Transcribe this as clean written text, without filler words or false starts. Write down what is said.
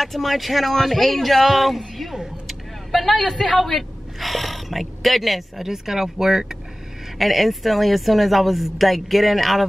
Back to my channel, I'm Angel. But now you see how we're. Oh my goodness, I just got off work, and instantly as soon as I was like getting out of